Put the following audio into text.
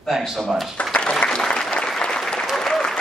Thanks so much.